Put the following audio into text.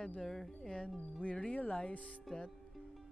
And we realized that.